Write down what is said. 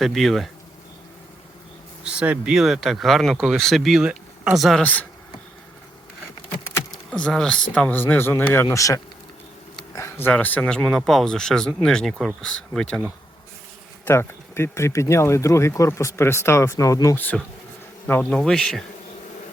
Біле. Все біле, так гарно, коли все біле. А зараз там знизу, мабуть, ще. Зараз я нажму на паузу, ще нижній корпус витягну. Так, припідняли другий корпус, переставив на одну цю, на одну вище.